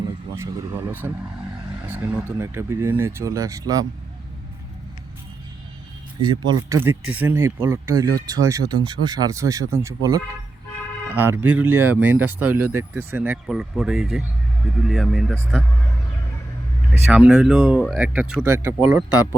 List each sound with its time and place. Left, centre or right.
0.3 s speech: centre
6.5 s speech: centre
16.9 s speech: centre